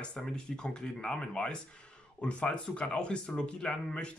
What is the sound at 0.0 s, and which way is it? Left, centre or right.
Speech, centre.